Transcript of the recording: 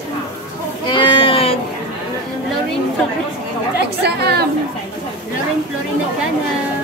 And Lorraine Exam. Lorraine Florina Channel.